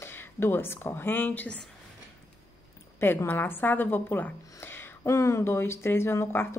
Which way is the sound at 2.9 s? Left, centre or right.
Left.